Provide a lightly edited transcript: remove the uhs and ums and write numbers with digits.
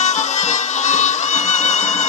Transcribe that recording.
(no speech)